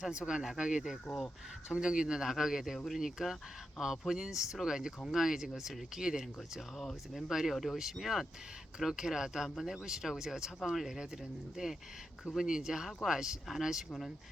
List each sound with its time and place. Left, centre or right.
0.1 s speech: centre
1.0 s speech: centre
1.7 s speech: centre
2.7 s speech: centre
3.0 s speech: centre
6.7 s speech: centre